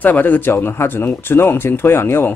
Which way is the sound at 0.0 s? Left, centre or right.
Left.